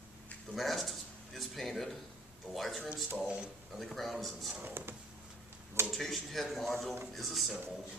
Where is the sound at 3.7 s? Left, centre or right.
Centre.